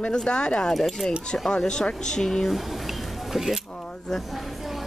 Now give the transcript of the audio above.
Menos da arara, gente. Olha, shortinho, cor de rosa.